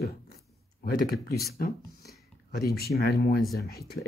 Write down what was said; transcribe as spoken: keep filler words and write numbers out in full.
E، وهداك ال plus un غادي يمشي مع ال moins un حيت.